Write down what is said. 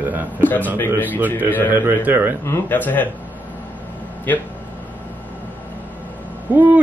That's a big baby too. Look, There's a head right there, right? Mm-hmm. That's a head. Yep. Woo!